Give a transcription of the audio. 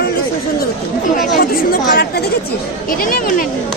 সুন্দর হতো। কত সুন্দর কালারটা দেখেছিস? এটা নেবো না।